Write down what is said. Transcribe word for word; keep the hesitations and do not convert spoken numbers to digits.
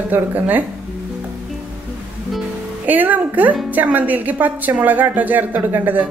ചേർത്ത് കൊടുക്കുന്നേ. ഇനി നമുക്ക് ചമ്മന്തിയിലേക്ക് പച്ചമുളക് കേട്ടോ ചേർത്ത് കൊടുക്കേണ്ടത്.